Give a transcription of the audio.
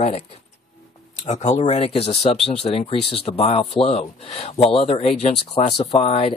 A choleretic is a substance that increases the bile flow, while other agents classified